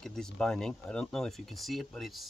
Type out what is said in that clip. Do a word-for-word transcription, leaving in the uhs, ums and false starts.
Look at this binding. I don't know if you can see it, but it's